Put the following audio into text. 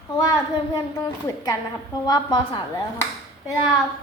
เพราะว่าเพื่อนๆต้องฝึกกันนะครับ เพราะว่าป.3 แล้วครับ เวลา